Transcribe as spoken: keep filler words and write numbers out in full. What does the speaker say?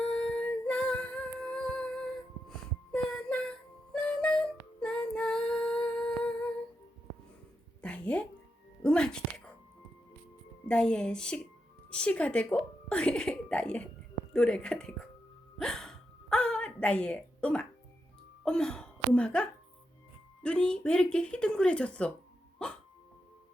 나나나나나 나의 음악이 되고 나의 시, 시가 되고 나의 노래가 되고 아, 나의 음악. 어머, 음악아, 눈이 왜 이렇게 휘둥그레졌어? 헉!